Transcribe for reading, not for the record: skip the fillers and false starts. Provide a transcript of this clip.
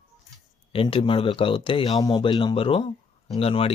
Entry ಮಾಡಬೇಕಾಗುತ್ತೆ. ಯಾವ mobile number anganwadi.